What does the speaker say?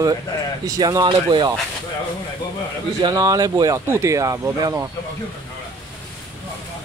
伊是按怎咧卖哦？伊是按怎咧卖哦？拄著啊，无欲按怎？